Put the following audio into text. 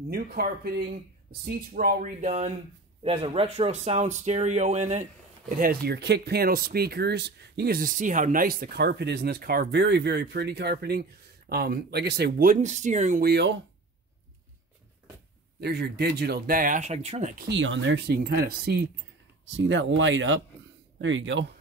New carpeting. The seats were all redone. It has a RetroSound stereo in it. It has your kick panel speakers. You can just see how nice the carpet is in this car. Very, very pretty carpeting. Like I say, wooden steering wheel. There's your digital dash. I can turn that key on there so you can kind of see that light up. There you go.